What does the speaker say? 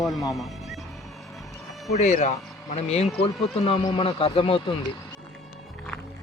మామ. అప్పుడేరా మనం ఏం కోల్పోతున్నామో మనకు అర్థమవుతుంది.